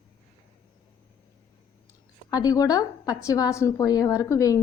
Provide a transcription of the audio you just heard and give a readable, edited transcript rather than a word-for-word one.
అది కూడా పచ్చివాసన పోయే వరకు.